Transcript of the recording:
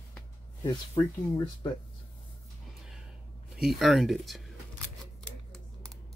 His freaking respect. He earned it.